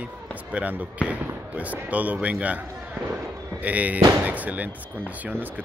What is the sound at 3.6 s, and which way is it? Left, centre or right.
Speech, right.